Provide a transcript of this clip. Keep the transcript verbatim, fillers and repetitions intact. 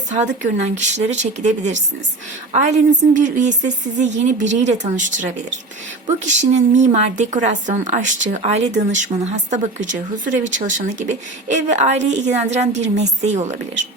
Sadık görünen kişilere çekilebilirsiniz. Ailenizin bir üyesi sizi yeni biriyle tanıştırabilir. Bu kişinin mimar, dekorasyon, aşçı, aile danışmanı, hasta bakıcı, huzurevi çalışanı gibi ev ve aileyi ilgilendiren bir mesleği olabilir.